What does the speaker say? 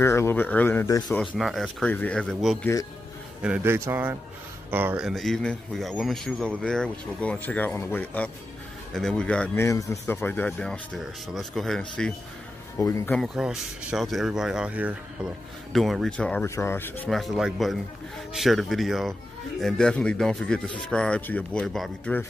Here a little bit early in the day, so it's not as crazy as it will get in the daytime or in the evening. We got women's shoes over there, which we'll go and check out on the way up. And then we got men's and stuff like that downstairs. So let's go ahead and see what we can come across. Shout out to everybody out here, hello, doing retail arbitrage. Smash the like button, share the video, and definitely don't forget to subscribe to your boy Bobby Thrift.